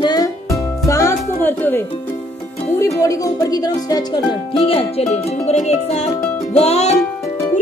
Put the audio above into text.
सांस को भरते हुए पूरी बॉडी को ऊपर की तरफ स्ट्रेच करना है, ठीक है। चलिए शुरू करेंगे एक साथ। 1, पूरी।